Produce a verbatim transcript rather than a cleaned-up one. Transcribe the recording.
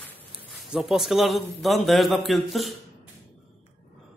Запаскалардан даярдап келиптир.